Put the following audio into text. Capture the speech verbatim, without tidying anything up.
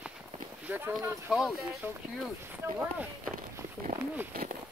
You got your own little coat. You're so cute. Yeah. So cute.